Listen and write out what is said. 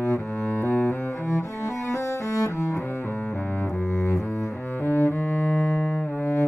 (no speech)